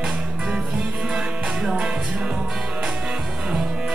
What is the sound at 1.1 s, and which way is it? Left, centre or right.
Music, centre.